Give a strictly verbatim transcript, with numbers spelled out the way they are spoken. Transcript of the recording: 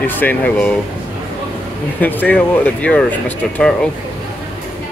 He's saying hello. Say hello to the viewers, Mister Turtle.